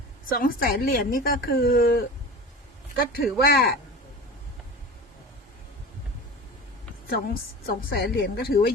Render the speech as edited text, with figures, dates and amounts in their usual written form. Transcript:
200,000 เหรียญนี่ก็คือ ก็ถือว่า200,000 เหรียญก็ถือว่า